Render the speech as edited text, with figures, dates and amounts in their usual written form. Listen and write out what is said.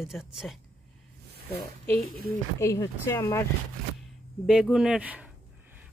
যাচ্ছে। তো এই হচ্ছে আমার বেগুনের।